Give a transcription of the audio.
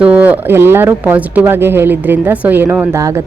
So ಎಲ್ಲರೂ positive ಆಗಿ ಹೇಳಿದ್ರಿಂದ ಸೊ ಏನೋ ಒಂದು ಆಗುತ್ತೆ.